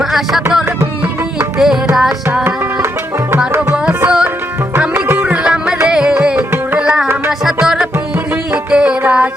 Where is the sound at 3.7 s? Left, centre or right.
Centre.